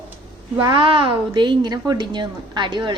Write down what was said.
വാവ്, ദേ ഇങ്ങനെ പൊടിഞ്ഞു വന്നു. അടിപൊളി.